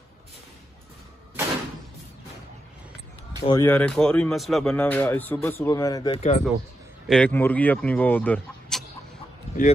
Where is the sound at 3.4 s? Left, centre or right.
Centre.